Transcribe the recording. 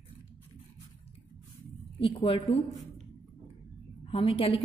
Equal to हमें क्या लिखना।